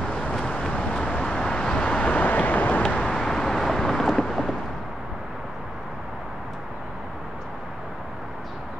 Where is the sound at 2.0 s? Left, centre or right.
Left.